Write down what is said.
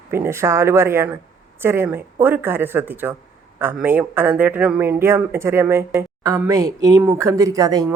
പിന്നെ ഷാലു പറയാണ്, ചെറിയമ്മേ ഒരു കാര്യം ശ്രദ്ധിച്ചോ, അമ്മയും അനന്തേട്ടനും മിണ്ടിയ ചെറിയമ്മേ, അമ്മേ ഇനി മുഖം തിരിക്കാതെ.